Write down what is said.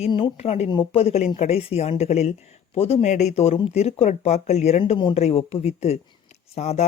இந்நூற்றாண்டின் 30களின் கடைசி ஆண்டுகளில் பொது மேடை தோறும் திருக்குறட்பாக்கள் இரண்டு மூன்றை ஒப்புவித்து சாதாரண.